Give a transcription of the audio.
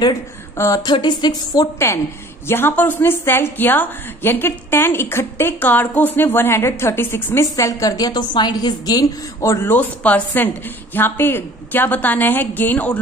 136 for 10। यहां पर उसने सेल किया, यानी कि 10 इकट्ठे कार्ड को उसने 136 में सेल कर दिया। तो find his gain और लॉस परसेंट। यहाँ पे क्या बताना है, गेन और।